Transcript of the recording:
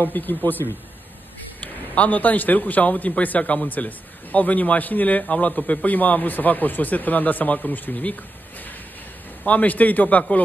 Un pic imposibil. Am notat niște lucruri și am avut impresia că am înțeles. Au venit mașinile, am luat-o pe prima, am vrut să fac o șosetă, mi-am dat seama că nu știu nimic. M-am meșterit eu pe acolo.